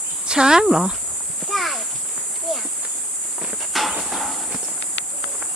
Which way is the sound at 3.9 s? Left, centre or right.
Centre.